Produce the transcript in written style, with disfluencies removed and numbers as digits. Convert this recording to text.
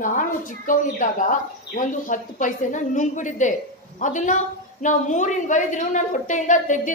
ನಾನು ಚಿಕ್ಕವನಿದ್ದಾಗ ಒಂದು 10 ಪೈಸೆನ ನುಂಗ್ಬಿಟ್ಟಿದ್ದೆ. ಅದನ್ನ ನಾವು ಮೂರಿನ ವೈದ್ಯರು ನನ್ನ ಹೊಟ್ಟೆಯಿಂದ ತೆಗ್ದಿ.